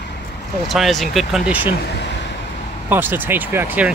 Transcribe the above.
All tyres in good condition. Passed its HPI clearance.